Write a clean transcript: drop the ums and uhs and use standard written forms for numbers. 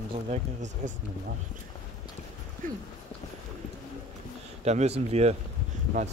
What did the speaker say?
So leckeres Essen gemacht. Da müssen wir mal.